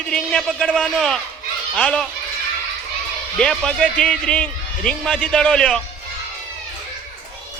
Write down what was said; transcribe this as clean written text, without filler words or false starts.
રિંગને પકડવાનો. હાલો, બે પગેથી જ રિંગમાંથી દડો લ્યો.